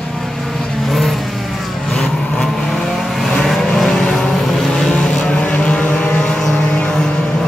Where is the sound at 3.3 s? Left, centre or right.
Centre.